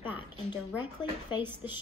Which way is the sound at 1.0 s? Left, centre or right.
Centre.